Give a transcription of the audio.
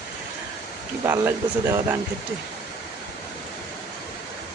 কি ভালো লাগতেছে দেওয়া ধান ক্ষেত্রে।